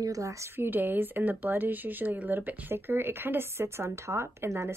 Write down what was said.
Your last few days, and the blood is usually a little bit thicker. It kind of sits on top, and that is